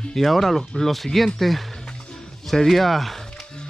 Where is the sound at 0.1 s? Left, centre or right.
Centre.